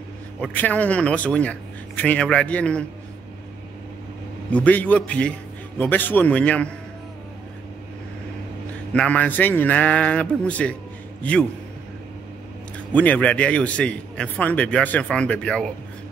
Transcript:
Ɔtwɛn honhom na wɔsɛ wonya. Twɛn Awurade anim, na ɔbɛyi wo apue, na ɔbɛhyɛ wo anuonyam. Na amansan nyinaa bɛhu sɛ, yiw, wo ne Awurade ayɛ wo sei, ɛmfa no baabi a wɔhyɛ, ɛmfa no baabi a wɔ.